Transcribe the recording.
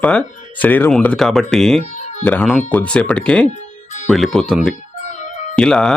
శరీరం ఉండదు కాబట్టి గ్రహణం కొద్దిసేపటికే వెళ్ళిపోతుంది. ఇలా.